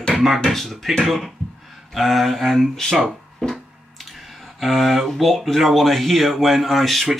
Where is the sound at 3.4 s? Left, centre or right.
Left.